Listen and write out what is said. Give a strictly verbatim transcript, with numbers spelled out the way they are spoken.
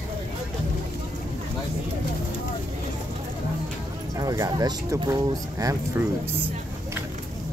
Now we got vegetables and fruits.